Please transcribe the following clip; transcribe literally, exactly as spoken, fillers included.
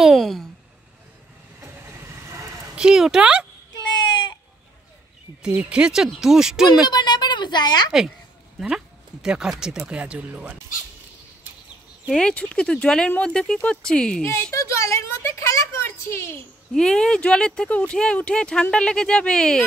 কি ওটা? দেখেছো দুষ্টু। এই না না, দেখাচ্ছি তোকে আজ উল্লু বানা। এই ছুটকি, তুই জলের মধ্যে কি করছিস? এই তো জলের মধ্যে খেলা করছি। এই জলের থেকে উঠে আয়, উঠে আয়, ঠান্ডা লেগে যাবে।